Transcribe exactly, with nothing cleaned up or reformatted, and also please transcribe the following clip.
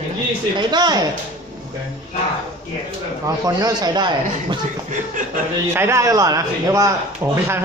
ใช้ได้ บางคนก็ใช้ได้ ใช้ได้ตลอดนะเรียกว่าโอ้ไม่ใช่